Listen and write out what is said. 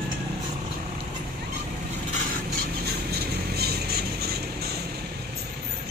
(no speech)